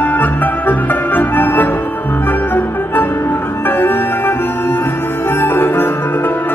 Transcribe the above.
(no speech)